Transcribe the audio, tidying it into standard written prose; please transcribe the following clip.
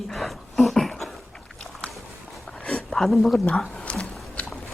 반은 먹었나?